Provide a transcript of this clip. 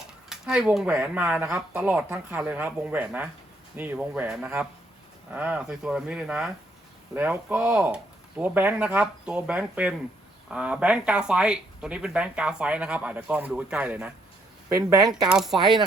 ให้วงแหวนมานะครับ ตลอดทั้งคันเลยครับ วงแหวนนะ นี่วงแหวนนะครับ สวยๆแบบนี้เลยนะ แล้วก็ตัว blank นะครับ ตัว blank เป็น blank กาไฟต์ตัวนี้เป็น blank กาไฟต์นะครับอาจจะกล้องมาดูใกล้ๆเลยนะ เป็น blank กาไฟต์นะ